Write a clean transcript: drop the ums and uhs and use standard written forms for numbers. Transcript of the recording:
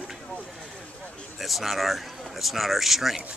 That's not our strength.